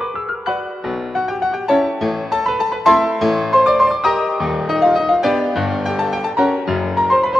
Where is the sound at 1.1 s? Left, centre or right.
Centre.